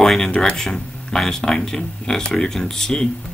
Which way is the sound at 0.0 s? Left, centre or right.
Centre.